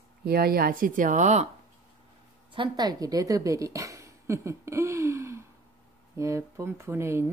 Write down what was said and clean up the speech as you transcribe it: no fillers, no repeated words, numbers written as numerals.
이 아이 아시죠? 산딸기 레드베리. 예쁜 분에 있는.